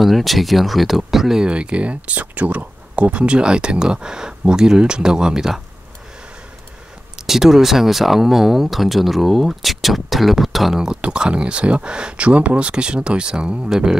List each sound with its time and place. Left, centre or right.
0.0 s speech: centre
1.4 s speech: right
7.2 s speech: centre
11.0 s speech: centre